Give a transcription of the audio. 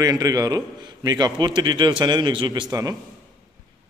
Entry గారు. మీకు ఆ పూర్తి డీటెయిల్స్ అనేది మీకు చూపిస్తాను.